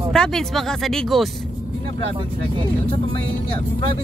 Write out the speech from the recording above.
Province pa ka sa Digos. Di na province lagi. Unsa pa may niya? Province.